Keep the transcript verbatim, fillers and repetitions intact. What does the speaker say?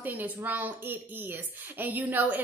Is wrong, it is. And you know, and